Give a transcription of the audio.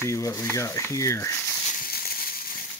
See what we got here.